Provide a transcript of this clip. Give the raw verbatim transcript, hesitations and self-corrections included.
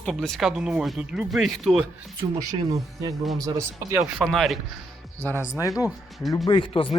Близька до нової. Тут любий, хто цю машину, як би вам зараз. От я фонарик зараз знайду. Любий, хто з